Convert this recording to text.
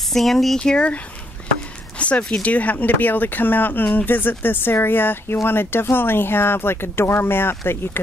Sandy here. So if you do happen to be able to come out and visit this area, you want to definitely have like a doormat that you